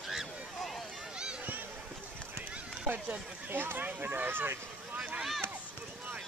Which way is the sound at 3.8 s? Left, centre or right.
Right.